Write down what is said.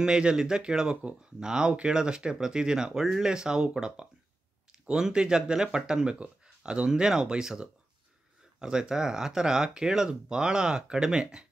ಏಜಲ್ಲಿದ್ದ ಕೇಳಬೇಕು. ನಾವು ಕೇಳೋದಷ್ಟೇ ಪ್ರತಿದಿನ, ಒಳ್ಳೆ ಸಾವು ಕೊಡಪ್ಪ, ಕುಂತಿದ್ದ ಜಾಗದಲ್ಲೇ ಪಟ್ಟನ್ಬೇಕು, ಅದೊಂದೇ ನಾವು ಬಯಸೋದು. ಅರ್ಥ ಆಯ್ತಾ? ಆ ಥರ ಕೇಳೋದು ಭಾಳ ಕಡಿಮೆ.